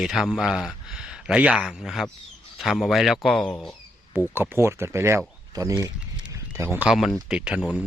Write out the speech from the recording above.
ทำ หลายอย่างนะครับทำเอาไว้แล้วก็ปลูกข้าวโพดกันไปแล้ว ตอนนี้ แต่ของเขามันติดถนน